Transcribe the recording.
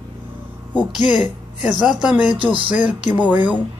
O que exatamente o ser que morreu?